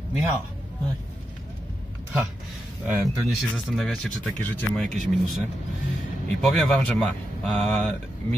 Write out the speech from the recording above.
Michał. Ha, pewnie się zastanawiacie, czy takie życie ma jakieś minusy. I powiem wam, że ma. A